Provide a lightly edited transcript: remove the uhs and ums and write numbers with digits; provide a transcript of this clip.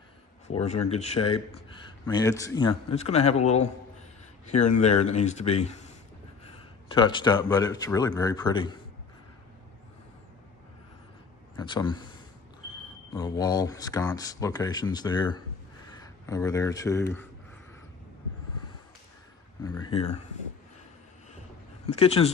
Floors are in good shape. I mean, it's, you know, it's going to have a little here and there that needs to be touched up, but it's really very pretty. Got some little wall sconce locations there, over there too, over here. The kitchen's